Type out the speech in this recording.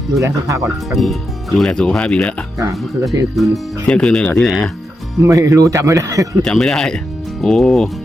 ดูแลสุขภาพก่อนแป๊บนึง ดูแลสุขภาพอีกแล้ว เมื่อคืนก็เที่ยงคืน เที่ยงคืนเลยเหรอที่ไหนอะ ไม่รู้จำไม่ได้ จำไม่ได้ โอ้